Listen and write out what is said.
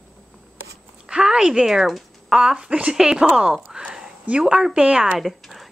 Hi there, off the table. You are bad.